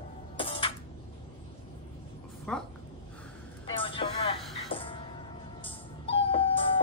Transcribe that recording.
Fuck.